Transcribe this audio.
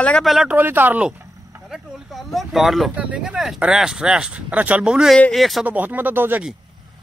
लेंगे, पहले ट्रॉली तार लो, तार लो, रेस्ट रेस्ट। अरे चल बबलू, एक से तो बहुत मदद हो जाएगी।